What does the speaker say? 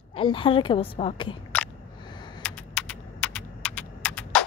نحركها باصبع. Okay.